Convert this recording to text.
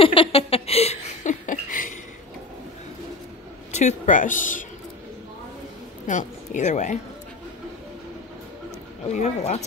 Toothbrush. No, either way. Oh, you have lots.